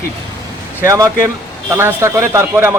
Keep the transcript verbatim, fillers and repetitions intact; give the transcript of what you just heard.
সে আমাকে টানাহেঁচড়া করে, তারপরে আমাকে।